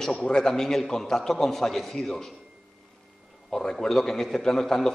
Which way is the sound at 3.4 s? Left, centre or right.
Centre.